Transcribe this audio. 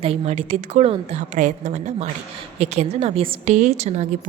ದಯಮಾಡಿ ತಿದ್ಕೊಳ್ಳುವಂತಹ ಪ್ರಯತ್ನವನ್ನು ಮಾಡಿ. ಏಕೆಂದರೆ ನಾವು ಎಷ್ಟೇ ಚೆನ್ನಾಗಿ.